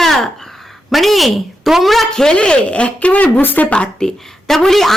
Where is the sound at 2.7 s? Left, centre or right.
Left.